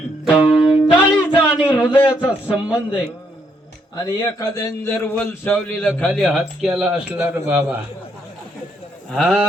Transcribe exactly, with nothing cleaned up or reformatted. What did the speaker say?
टाळीचा आणि हृदयाचा संबंध आहे. आणि एखाद्याने जर वल सावलीला खाली हात केला असला रे बाबा, हा.